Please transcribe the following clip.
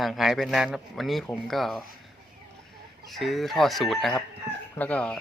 ห่างหายไปนานครับวันนี้ผมก็ ซื้อท่อสูตรนะครับ แล้วก็